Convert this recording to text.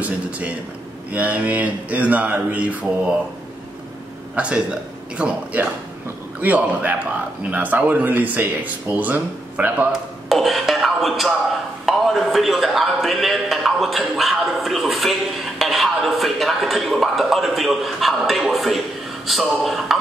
Entertainment. You know what I mean? It's not really for, I say it's not, come on, yeah. We all know that part, you know, so I wouldn't really say exposing for that part. And I would drop all the videos that I've been in, and I would tell you how the videos were fake and how they're fake. And I can tell you about the other videos, how they were fake. So I'm